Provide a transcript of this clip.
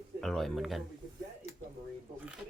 อร่อยเหมือนกัน